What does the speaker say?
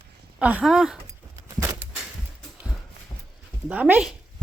Aha. Dami.